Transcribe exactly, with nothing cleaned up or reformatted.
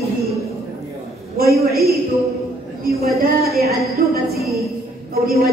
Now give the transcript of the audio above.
ويعيد لودائع اللغة أو.